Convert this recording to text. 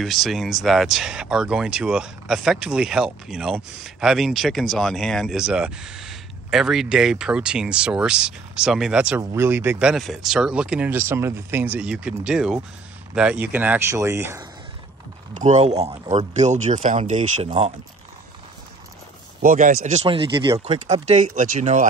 Things that are going to effectively help. You know, having chickens on hand is a everyday protein source. So, I mean, that's a really big benefit. Start looking into some of the things that you can do that you can actually grow on or build your foundation on. Well, guys, I just wanted to give you a quick update, let you know.